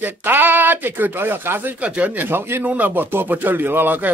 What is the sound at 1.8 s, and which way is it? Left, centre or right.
Speech, right.